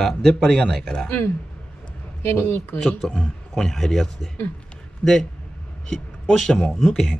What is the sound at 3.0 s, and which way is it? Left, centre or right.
A man's voice, centre.